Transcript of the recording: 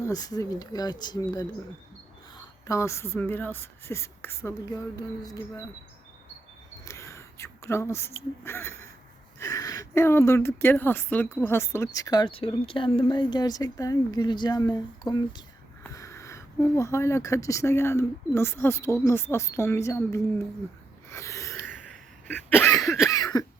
Size videoyu açayım dedim. Rahatsızım biraz. Sesim kısıldı gördüğünüz gibi. Çok rahatsızım. Ya durduk yere hastalık çıkartıyorum kendime. Gerçekten güleceğim ya. Komik. Ama hala kaç yaşına geldim. Nasıl hasta olup nasıl hasta olmayacağım bilmiyorum.